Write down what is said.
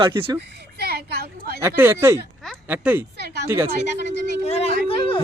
আর কিছু? একটাই, একটাই, একটাই, ঠিক আছে।